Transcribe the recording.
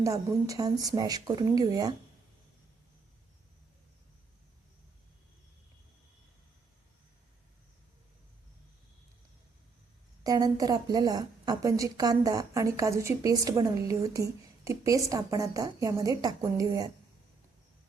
दाबून छान स्मॅश करून घेऊया. त्यानंतर आपल्याला आपण जी कांदा आणि काजूची पेस्ट बनवलेली होती ती पेस्ट आपण आता यामध्ये टाकून देऊयात.